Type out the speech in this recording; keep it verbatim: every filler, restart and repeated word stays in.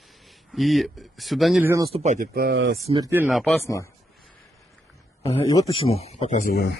И сюда нельзя наступать, это смертельно опасно. И вот почему показываю.